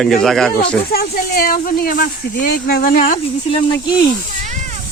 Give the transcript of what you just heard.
জায়গা করছে। অল্প নিয়ে মারছি রে, না জানি আর দিছিলাম নাকি।